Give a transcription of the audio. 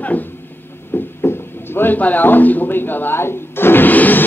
Ci vuole i paraocchi come i cavalli.